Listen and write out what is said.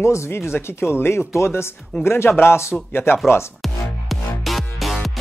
Nos vídeos aqui que eu leio todas. Um grande abraço e até a próxima!